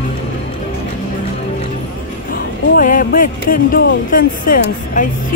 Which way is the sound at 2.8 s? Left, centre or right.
Left.